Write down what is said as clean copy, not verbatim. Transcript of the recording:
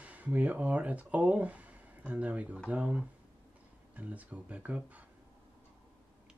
We are at all, and then we go down, and let's go back up.